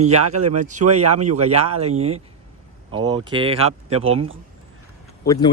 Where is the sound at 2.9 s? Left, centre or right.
Centre.